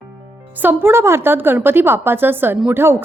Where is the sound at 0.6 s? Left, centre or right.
Right.